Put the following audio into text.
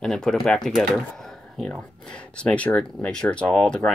And then put it back together. You know, just make sure it's all the grind.